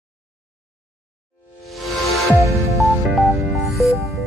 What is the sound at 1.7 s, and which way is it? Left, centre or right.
Music, centre.